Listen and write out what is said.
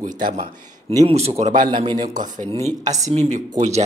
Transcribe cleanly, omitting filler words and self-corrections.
Goïta ma. Ni musokɔrɔba lamɛnnen kɔfɛ, ni Asimi bɛ ko diya.